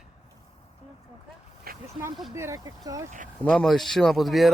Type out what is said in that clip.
Już mam podbierak jak coś. Mama już trzyma podbiera.